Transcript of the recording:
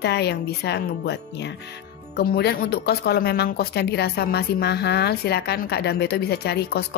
Yang bisa ngebuatnya. Kemudian untuk kos, kalau memang kosnya dirasa masih mahal, silakan Kak Dambeto bisa cari kos-kos.